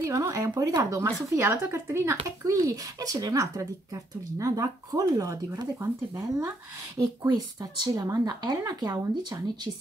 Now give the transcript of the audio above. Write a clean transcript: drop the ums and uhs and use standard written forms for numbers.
Arrivano, è un po' in ritardo, ma Sofia, la tua cartolina è qui e ce n'è un'altra di cartolina da Collodi, guardate quanto è bella, e questa ce la manda Elena che ha 11 anni e ci